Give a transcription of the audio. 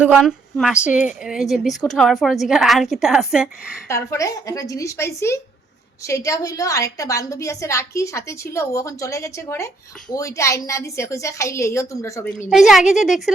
দোকান মাসে এই যে বিস্কুট খাওয়ার পরে জিগার আর কিতা আছে। তারপরে একটা জিনিস পাইছি, সেটা হইলো আরেকটা বান্ধবী আছে রাখি, সাথে ছিল, ও এখন চলে গেছে ঘরে, ও এটা আইন না দিছে, কইছে খাইলেইও তোমরা সবাই মিলে। এই যে আগে যে দেখছিলাম।